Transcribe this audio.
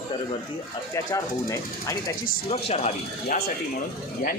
डॉक्टरवरती अत्याचार होऊ नये आणि त्याची सुरक्षा राहावी यासाठी म्हणून यांनी.